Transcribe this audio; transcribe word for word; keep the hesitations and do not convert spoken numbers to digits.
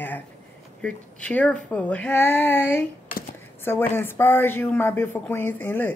You're cheerful. Hey. So what inspires you, my beautiful queens? And look.